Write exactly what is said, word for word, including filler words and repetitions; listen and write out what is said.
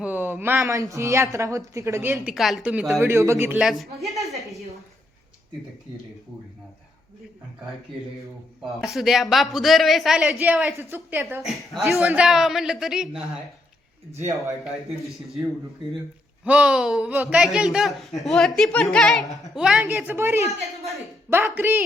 हो, मामांची यात्रा होती तिकडे गेलती काल, तुम्ही तर व्हिडिओ बघितलाच. मग घेतच जा की जेवण. तिथं केले पुरी आता आणि काय केलंय ओ पाव. असू द्या बापू, दरवेळेस आल्यावर जेवायचं चुकत्यात, जीवन जावा म्हणलं तरी. नाही जेवाय काय त्या दिवशी जेवलो की रे. हो व- काय केलं व ती पण काय वांग्याच भरीत, वांग्याचं भरीत. भाकरी.